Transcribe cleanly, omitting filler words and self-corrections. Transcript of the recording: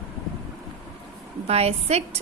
Bisect.